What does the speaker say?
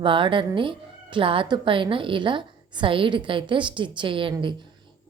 బార్డర్ని cloth పైన ఇలా సైడ్కి అయితే స్టిచ్ చేయండి.